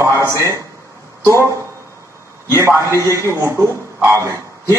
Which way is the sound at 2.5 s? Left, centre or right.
Right.